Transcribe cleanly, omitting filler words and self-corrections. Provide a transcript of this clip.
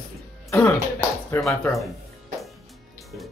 Clear my throat.